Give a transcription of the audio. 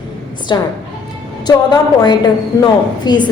Start. 14.9%।